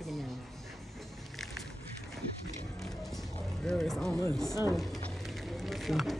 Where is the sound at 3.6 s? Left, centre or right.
Centre.